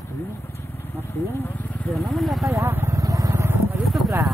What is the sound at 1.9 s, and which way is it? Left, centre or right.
Vehicle, centre.